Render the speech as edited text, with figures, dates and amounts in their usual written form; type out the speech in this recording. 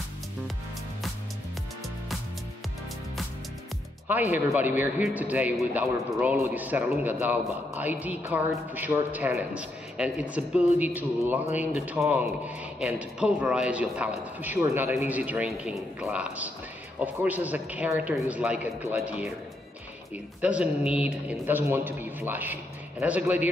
Hi everybody, we are here today with our Barolo di Serralunga d'Alba ID card for sure tannins and its ability to line the tongue and pulverize your palate. For sure not an easy drinking glass. Of course, as a character is like a gladiator. It doesn't need and doesn't want to be flashy. And as a gladiator,